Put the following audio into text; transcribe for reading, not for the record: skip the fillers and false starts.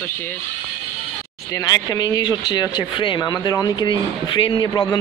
তো শেষ। দেন আরেকটা মেইন জিনিস হচ্ছে ফ্রেম। আমাদের অনেকেরই ফ্রেম নিয়ে প্রবলেম।